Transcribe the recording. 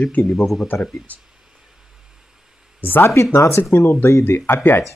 Либо вы поторопились. За 15 минут до еды опять.